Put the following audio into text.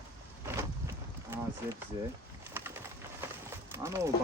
A, Z, Z. Ano.